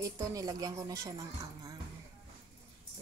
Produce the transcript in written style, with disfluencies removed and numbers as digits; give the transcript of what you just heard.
Ito, nilagyan ko na siya ng anghang.